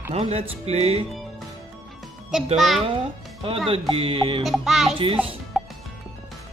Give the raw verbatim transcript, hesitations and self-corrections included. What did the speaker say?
Now let's play The the other game, the which is